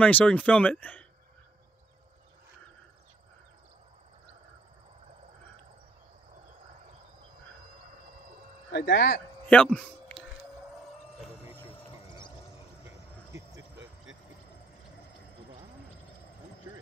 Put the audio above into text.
So we can film it. Like that? Yep. Although make sure it's coming up a little bit. Although I don't know. I'm curious.